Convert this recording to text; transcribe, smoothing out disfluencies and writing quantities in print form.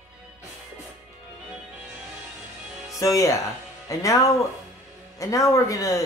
So yeah, and now we're gonna